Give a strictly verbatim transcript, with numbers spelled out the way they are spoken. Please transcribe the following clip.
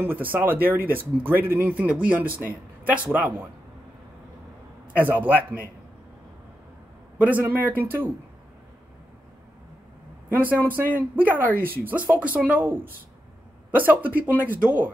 With a solidarity that's greater than anything that we understand. That's what I want. As a black man. But as an American too. You understand what I'm saying? We got our issues. Let's focus on those. Let's help the people next door.